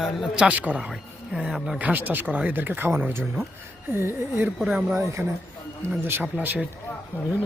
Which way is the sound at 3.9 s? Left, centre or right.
Right.